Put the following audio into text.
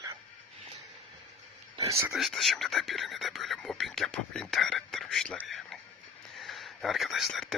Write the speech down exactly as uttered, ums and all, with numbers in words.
Neyse de işte şimdi de birini de böyle mobbing yapıp intihar ettirmişler yani. Arkadaşlar.